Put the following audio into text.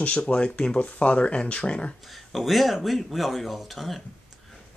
Like being both father and trainer? We argue all the time.